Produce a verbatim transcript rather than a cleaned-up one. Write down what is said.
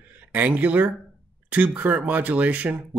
Angular tube current modulation.